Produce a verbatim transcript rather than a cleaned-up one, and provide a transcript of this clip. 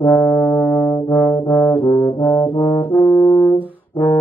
(no speech)